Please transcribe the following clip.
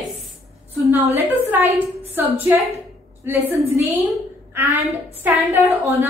So now let us write subject, lesson's name and standard on